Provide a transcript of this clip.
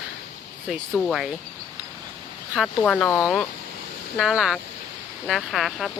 สวยๆ ค่าตัวน้อง น่ารัก นะคะค่าตัว